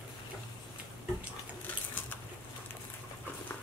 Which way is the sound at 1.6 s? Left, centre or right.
Left.